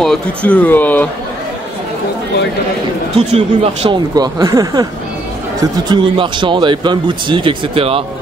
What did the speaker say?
Toute une rue marchande quoi. C'est toute une rue marchande avec plein de boutiques, etc.